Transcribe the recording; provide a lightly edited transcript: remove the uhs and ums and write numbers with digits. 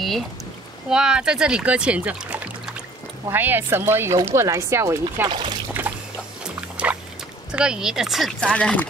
鱼，哇，在这里搁浅着，我还以为什么游过来，吓我一跳。这个鱼的刺扎得很。